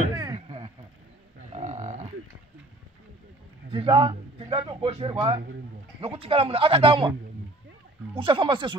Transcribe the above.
Tingatogosherwa nokuti kana munhu akadamwa uchafamba sezvo.